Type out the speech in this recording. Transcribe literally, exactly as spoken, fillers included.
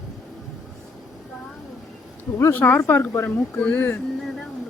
எவ்வளோ ஷார்ப்பாக இருக்கு பாரு மூக்கு. சின்னதாக. ஒன்று.